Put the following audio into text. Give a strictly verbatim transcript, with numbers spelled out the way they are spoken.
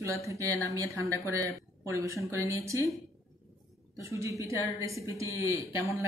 চুলা থেকে নামিয়ে ঠান্ডা করে পরিবেশন করে নিয়েছি। তো সুজি পিঠার রেসিপিটি কেমন?